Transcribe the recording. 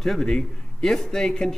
If they can.